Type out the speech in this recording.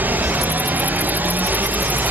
(no speech)